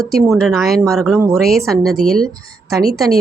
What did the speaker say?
63 நாயன்மார்களும் ஒரே சன்னதியில் தனித்தனி.